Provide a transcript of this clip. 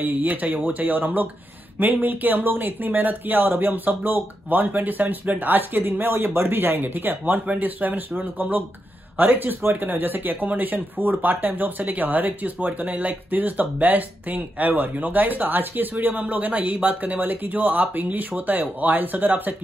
ये चाहिए, वो चाहिए। और हम लोग मिल मिल के हम लोग ने इतनी मेहनत किया और अभी हम सब लोग 127 स्टूडेंट आज के दिन में, और ये बढ़ भी जाएंगे, ठीक है। 127 स्टूडेंट को हम लोग हर एक चीज प्रोवाइड करने हैं, जैसे कि accommodation, food, part time job से लेके हर एक चीज प्रोवाइड करने, like this is the best thing ever, you know guys. तो आज की इस वीडियो में हम लोग है ना यही बात करने वाले कि जो आप इंग्लिश होता है आइल्स अगर आपसे।